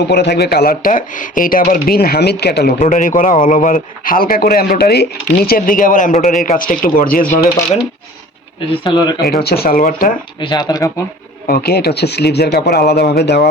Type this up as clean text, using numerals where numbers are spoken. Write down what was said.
উপরে থাকবে কালারটা। এইটা আবার বিন হামিদ ক্যাটালগ, এমব্রয়ডারি করা অল ওভার, হালকা করে এমব্রয়ডারি, নিচের দিকে আবার এমব্রয়ডারির কাজটা একটু গর্জিয়াস ভাবে পাবেন। এই যে সালোয়ারের কাপড়। এটা হচ্ছে সালোয়ারটা। এই যে হাতার কাপড়। ওকে, এটা হচ্ছে স্লিভসের কাপড় আলাদাভাবে দেওয়া।